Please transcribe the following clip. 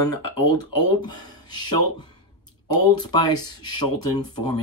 Old Spice Shulton formula.